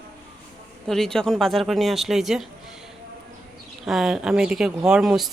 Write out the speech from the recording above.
তো রিজু এখন বাজার করে নিয়ে আসলো এই যে, আর আমি এদিকে ঘর মুছছি।